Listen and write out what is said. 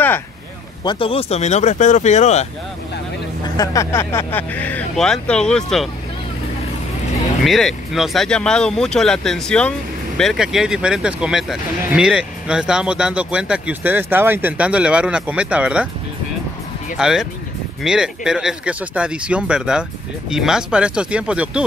Cuánto gusto, mi nombre es Pedro Figueroa. Cuánto gusto. Mire, nos ha llamado mucho la atención ver que aquí hay diferentes cometas. Mire, nos estábamos dando cuenta que usted estaba intentando elevar una cometa, ¿verdad? Sí, sí. A ver, mire, pero es que eso es tradición, ¿verdad? Y más para estos tiempos de octubre.